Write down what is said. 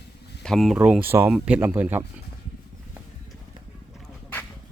ทำโรงซ้อมเพชรลำเพลินครับ